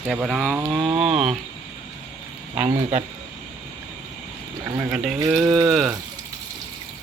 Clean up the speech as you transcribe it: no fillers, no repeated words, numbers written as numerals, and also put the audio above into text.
แซ่บบ่เนาะ ล้างมือก่อน ล้างมือก่อนเด้อ